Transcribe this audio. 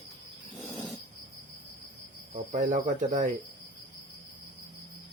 ต่อไปเราก็จะได้